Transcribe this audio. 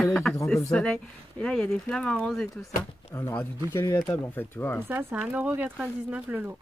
Soleil qui te rend comme ça. Soleil. Et là, il y a des flamants roses et tout ça. On aura dû décaler la table en fait, tu vois. Et ça, c'est 1,99 € le lot.